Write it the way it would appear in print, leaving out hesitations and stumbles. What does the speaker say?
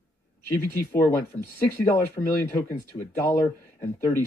GPT-4 went from $60 per million tokens to $1.30.